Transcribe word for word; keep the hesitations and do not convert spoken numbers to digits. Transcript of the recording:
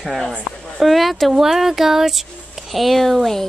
K O A. We're at the Water Gulch K O A.